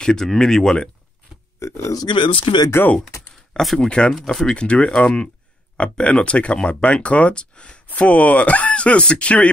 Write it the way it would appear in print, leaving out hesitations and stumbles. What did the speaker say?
Kid Mini Wallet. Let's give it a go. I think we can. I think we can do it. I better not take out my bank card for security.